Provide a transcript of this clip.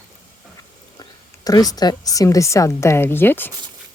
379.